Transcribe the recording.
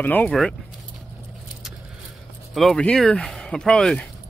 Over it. But over here, I'll probably